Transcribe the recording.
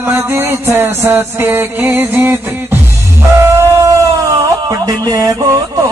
जी छे सत्य की जीत। पढ़ लेगो तो।